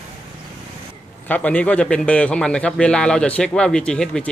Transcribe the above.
ครับอันนี้ก็จะเป็นเบอร์ของมันนะครับ เวลาเราจะเช็คว่า VGH.